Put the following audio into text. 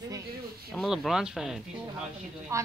I'm a LeBron's fan.